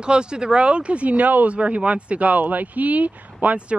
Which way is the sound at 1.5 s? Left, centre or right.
Right.